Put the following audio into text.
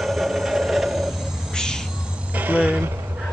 Psh, lame.